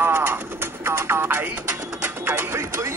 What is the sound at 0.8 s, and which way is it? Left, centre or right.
Music, right.